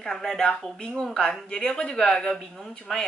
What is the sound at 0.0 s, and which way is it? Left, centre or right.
Speech, centre.